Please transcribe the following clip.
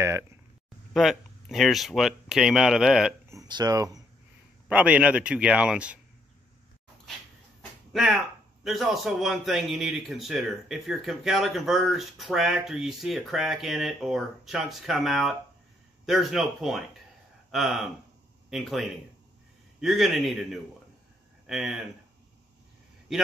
But here's what came out of that. So probably another 2 gallons. Now, there's also one thing you need to consider. If your catalytic converter's cracked or you see a crack in it or chunks come out, there's no point in cleaning it. You're going to need a new one. And